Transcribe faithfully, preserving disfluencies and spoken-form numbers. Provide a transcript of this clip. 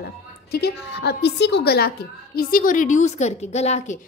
ठीक है। अब इसी को गला के, इसी को रिड्यूस करके गला के।